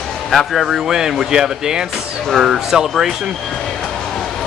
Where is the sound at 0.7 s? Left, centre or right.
Centre.